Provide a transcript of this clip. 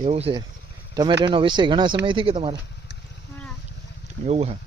એવું છે. ટમેટાનો વિષય ઘણા સમયથી કે તમારે? એવું હે.